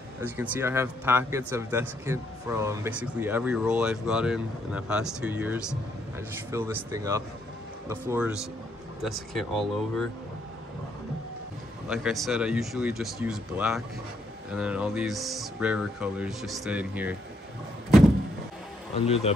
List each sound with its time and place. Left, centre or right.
0.2 s speech: centre
11.9 s speech: centre
19.0 s speech: left